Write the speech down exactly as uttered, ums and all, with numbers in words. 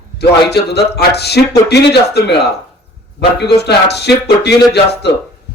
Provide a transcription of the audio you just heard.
तो आईच्या दुधात आठशे पटीने जास्त मिळाला. बाकी गोष्ट आहे, आठशे पटीने जास्त.